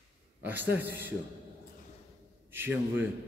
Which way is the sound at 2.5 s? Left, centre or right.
Centre.